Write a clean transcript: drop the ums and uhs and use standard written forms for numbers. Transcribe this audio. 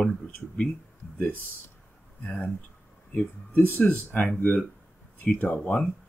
Which would be this. And if this is angle theta 1,